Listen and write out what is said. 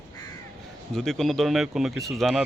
যদি কোনো ধরনের কোনো কিছু জানার।